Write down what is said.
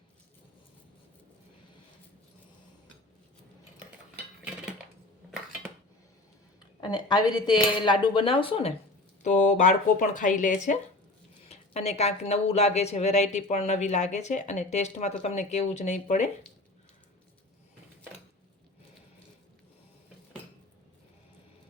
અને આવી રીતે લાડુ બનાવશો ને તો બાળકો પણ ખાઈ લે છે અને કાંઈક નવું લાગે છે, વેરાયટી પણ નવી લાગે છે અને ટેસ્ટમાં તો તમને કેવું જ નહીં પડે.